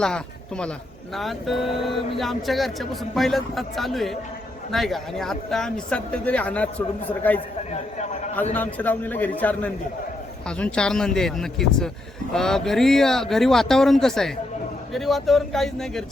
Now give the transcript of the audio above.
हा तुम्हाला? नाद म्हणजे आमच्या घरच्यापासून पहिलाच नाद चालू आहे नाही का, आणि आता आम्ही सध्या तरी हा नाद सोडून दुसरं काहीच नाही. अजून आमच्या दावणीला घरी चार नंदी आहेत. अजून चार नंदी आहेत नक्कीच. घरी वातावरण कसं आहे? घरी वातावरण काहीच नाही. घरचे.